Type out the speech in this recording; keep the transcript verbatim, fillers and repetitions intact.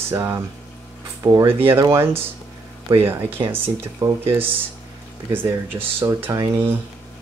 Um, for the other ones, but yeah, I can't seem to focus because they're just so tiny.